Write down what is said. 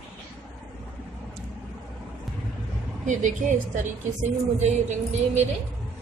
ये देखिए इस तरीके से ही मुझे ये रिंग दिए मेरे।